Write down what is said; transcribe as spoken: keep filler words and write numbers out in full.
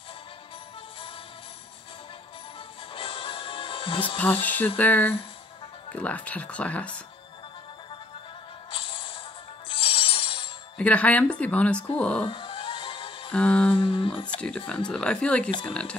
I just botched it there. Get laughed out of class. I get a high empathy bonus, cool. Um, let's do defensive. I feel like he's gonna attack.